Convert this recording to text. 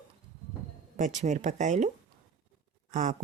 పచ్చిమిరపకాయలు, ఆకు.